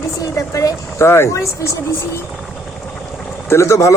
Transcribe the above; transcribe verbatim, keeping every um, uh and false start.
দিছি, তারপরে তাই? মরিচ পিষে দিছি। তাহলে তো ভালো।